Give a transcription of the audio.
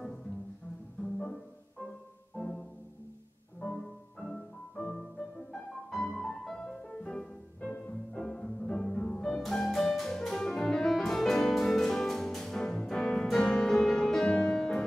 (no speech)